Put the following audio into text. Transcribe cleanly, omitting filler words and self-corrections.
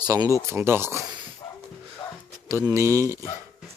สองลูกสองดอก ต้นนี้